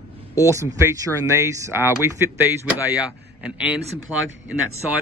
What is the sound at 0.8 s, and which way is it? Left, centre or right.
Speech, centre.